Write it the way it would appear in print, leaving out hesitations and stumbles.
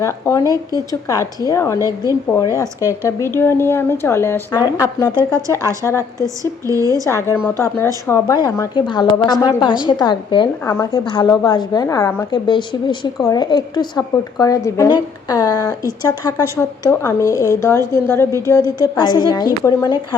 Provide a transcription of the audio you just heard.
অনেক কিছু কাটিয়ে অনেক দিন পরে আজকে একটা ভিডিও নিয়ে আমি চলে আসলাম। আর আপনাদের কাছে আশা রাখতেছি, প্লিজ আগের মতো আপনারা সবাই আমাকে ভালোবাসা, আমার পাশে থাকবেন, আমাকে ভালোবাসবেন আর আমাকে বেশি বেশি করে একটু সাপোর্ট করে দিবেন। অনেক ইচ্ছা থাকা সত্ত্বেও আমি এই 10 দিন ধরে ভিডিও দিতে পারি যে কি পরিমাণে।